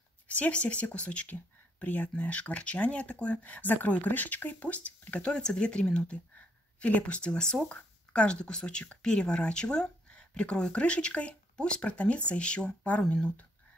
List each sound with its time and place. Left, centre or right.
0.3 s speech: left
5.1 s speech: centre